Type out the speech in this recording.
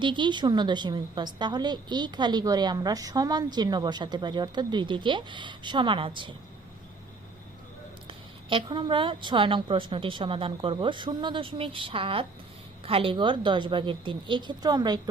দিকেই 0.5। তাহলে এই খালি ঘরে আমরা সমান চিহ্ন বসাতে পারি, অর্থাৎ দুই দিকে সমান আছে। এখন আমরা 6 নং প্রশ্নটি সমাধান করব। 0.7 খালিঘর 10 ভাগের 3। এক্ষেত্রেও আমরা একটু